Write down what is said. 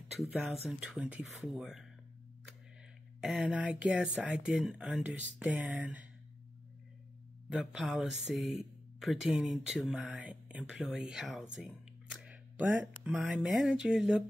2024. And I guess I didn't understand the policy pertaining to my employee housing. But my manager looked